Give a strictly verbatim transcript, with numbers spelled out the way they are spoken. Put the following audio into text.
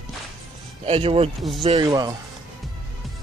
The engine worked very well.